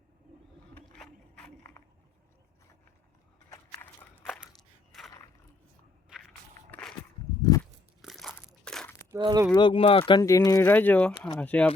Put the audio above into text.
ચાલો, બ્લોગમાં કન્ટિન્યુ રહેજો. આ છે.